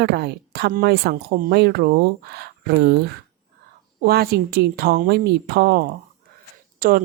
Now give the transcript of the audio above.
ไหร่ ทำไมสังคมไม่รู้หรือว่าจริงๆท้องไม่มีพ่อ จน